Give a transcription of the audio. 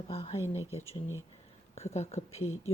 하인에게 주니 그가 급히.